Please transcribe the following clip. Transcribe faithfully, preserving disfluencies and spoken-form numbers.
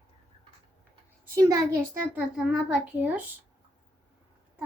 Şimdi arkadaşlar tadına bakıyoruz.